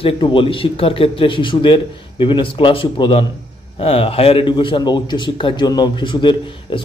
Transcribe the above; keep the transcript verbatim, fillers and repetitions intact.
একটু বলি, শিক্ষার ক্ষেত্রে শিশুদের বিভিন্ন স্কলারশিপ প্রদান, হ্যাঁ, হায়ার এডুকেশন বা উচ্চশিক্ষার জন্য শিশুদের।